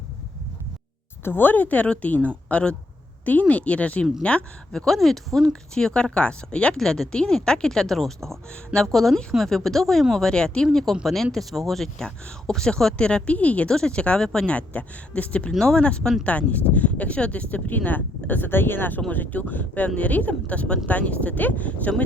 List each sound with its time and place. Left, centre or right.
1.2 s speech: left
4.7 s speech: centre
5.7 s speech: centre
6.7 s speech: centre
10.2 s speech: centre
10.7 s speech: centre; by 13.7 s left
13.7 s speech: centre
14.5 s speech: left